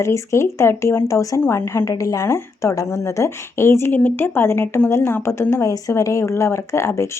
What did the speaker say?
Scale 31,100-ലാണ് തുടങ്ങുന്നത്. Age limit 18 മുതൽ 41 വയസ്സ് വരെയുള്ളവർക്ക് അപേക്ഷിക്കാം.